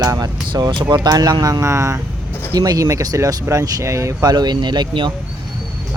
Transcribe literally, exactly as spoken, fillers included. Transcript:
Salamat. So, suportahan lang ang ah, Himay Himay Castillejos Branch. Ay, follow and like nyo.